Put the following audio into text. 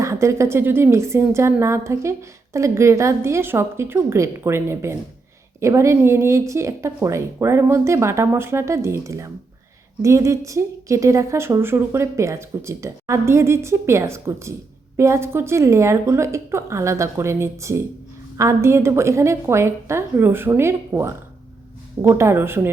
হাতের কাছে যদি মিক্সিং জার না থাকে তাহলে গ্রেটার দিয়ে সব কিছু গ্রেট করে নেবেন। এবারে নিয়ে নিয়েছি একটা কড়াই, কড়াইয়ের মধ্যে বাটা মশলাটা দিয়ে দিলাম। দিয়ে দিচ্ছি কেটে রাখা সরু সরু করে পেঁয়াজ কুচিটা, আর দিয়ে দিচ্ছি পেঁয়াজ কুচি। পেঁয়াজ কুচির লেয়ারগুলো একটু আলাদা করে নিচ্ছি। আর দিয়ে দেবো এখানে কয়েকটা রসুনের কোয়া, গোটা রসুনের।